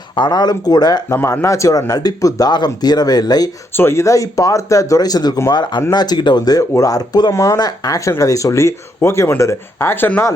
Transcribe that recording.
ஆனாலும் கூட நம்ம அண்ணாச்சியோட நடிப்பு தாகம் தீரவே இல்லை. ஸோ இதை பார்த்த துரை செந்தில்குமார் அண்ணாச்சி கிட்ட வந்து ஒரு அற்புதமான ஆக்ஷன் கதையை சொல்லி ஓகே பண்ணுறாரு. ஆக்ஷன்னா